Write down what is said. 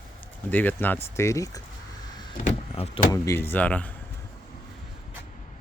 19 рік. Автомобіль зараз.